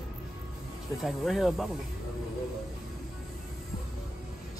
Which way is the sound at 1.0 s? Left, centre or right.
Centre.